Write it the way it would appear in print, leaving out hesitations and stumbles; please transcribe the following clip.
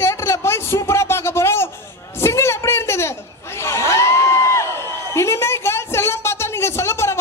தியேட்டர்ல போய் சூப்பரா பார்க்க போறோம். சிங்கிள் எப்படி இருந்தது? இனிமே கேர்ள்ஸ் எல்லாம் பார்த்தா நீங்க சொல்ல போற.